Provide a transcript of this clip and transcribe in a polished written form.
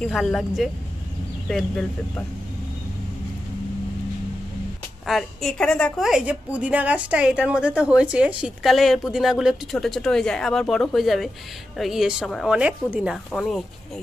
কি ভাল লাগছে red bell pepper. আর এখানে দেখো এই যে পুদিনা গাছটা, এটার মধ্যে তো হয়েছে, শীতকালে এর পুদিনাগুলো একটু ছোট ছোট হয়ে যায়, আবার বড় হয়ে যাবে ইয়ের সময়। অনেক পুদিনা, অনেক।